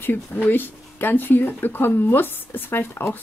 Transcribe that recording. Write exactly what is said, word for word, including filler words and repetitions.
Typ, wo ich ganz viel bekommen muss. Es reicht auch.